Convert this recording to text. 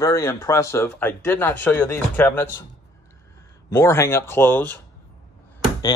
Very impressive. I did not show you these cabinets. More hang up clothes.